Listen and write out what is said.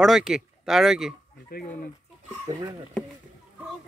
അവിടെ വയ്ക്ക്, താഴെ വയ്ക്ക്.